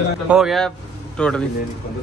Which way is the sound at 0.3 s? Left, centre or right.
Centre.